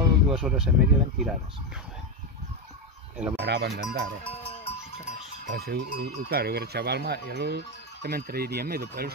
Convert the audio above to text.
2 horas e media ben tiradas. E paraban de andar, eh. Ostras. Pois eu, claro, eu era chaval, e eu tamén traería medo, pero.